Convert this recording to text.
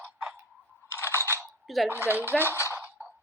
Güzel güzel güzel.